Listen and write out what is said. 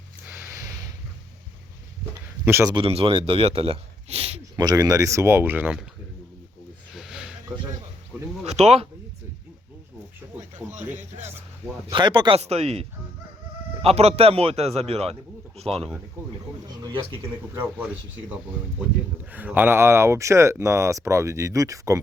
Ну, зараз будемо дзвонити до Вєтеля. Може, він нарисував уже нам. Хто? Хай поки стоїть. А проте можете забирати шлангу. Ну, я скільки не купляв, вкладиші завжди були отдельно. А взагалі насправді йдуть в